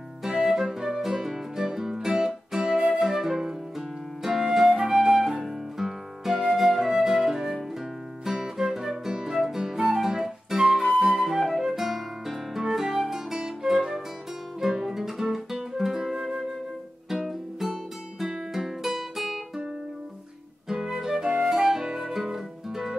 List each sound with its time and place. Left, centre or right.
0.5 s music: centre
2.7 s flute: right
3.0 s flute: centre
5.4 s music: centre
9.9 s flute: centre
10.9 s flute: right
11.1 s music: centre
14.8 s guitar: centre
15.8 s music: centre
18.5 s guitar: centre
20.6 s music: centre